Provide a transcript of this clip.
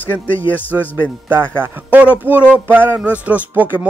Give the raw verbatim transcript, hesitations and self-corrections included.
Gente, y eso es ventaja. Oro puro para nuestros Pokémon.